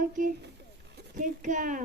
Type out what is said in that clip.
Цікаво.